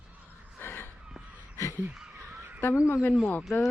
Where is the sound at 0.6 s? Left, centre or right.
Left.